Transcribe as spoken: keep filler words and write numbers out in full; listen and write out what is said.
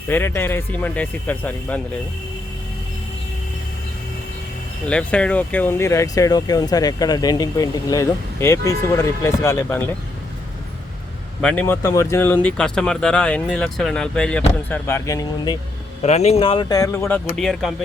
వేరే టైర్ వేసి ఇవ్వమంటే వేసి ఇస్తారు సార్, ఇబ్బంది లేదు. Left side okay ఉంది, right side okay ఉంది సార్. ఎక్కడ డెంటింగ్ పెయింటింగ్ లేదు. ఏ పీస్ కూడా రిప్లేస్ కాలే బండ్లే. బండి మొత్తం ఒరిజినల్ ఉంది. కస్టమర్ ధర ఎనిమిది లక్షల నలభై వేలు చెప్తుంది సార్, బార్గెనింగ్ ఉంది. రన్నింగ్ నాలుగు టైర్లు కూడా good year company.